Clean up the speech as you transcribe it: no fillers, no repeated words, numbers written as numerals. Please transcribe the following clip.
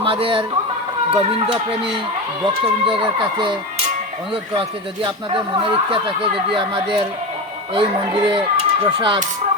আমাদের গোবিন্দ প্রেমী ভক্তবৃন্দদের কাছে অনুরোধ করা হচ্ছে, যদি আপনাদের মনের ইচ্ছা থাকে, যদি আমাদের এই মন্দিরে প্রসাদ।